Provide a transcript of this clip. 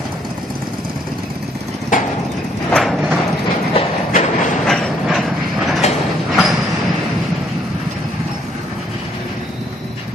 (no speech)